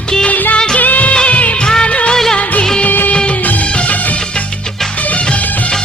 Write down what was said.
কি লাগে ভালো লাগে।